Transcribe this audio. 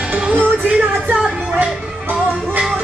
有钱啊，十月黄昏。